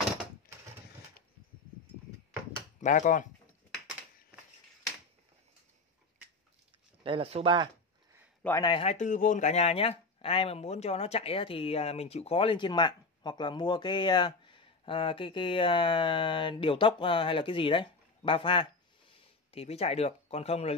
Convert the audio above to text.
Ba con. Đây là số 3. Loại này 24V cả nhà nhé. Ai mà muốn cho nó chạy thì mình chịu khó lên trên mạng hoặc là mua cái điều tốc hay là cái gì đấy, ba pha thì mới chạy được, còn không là.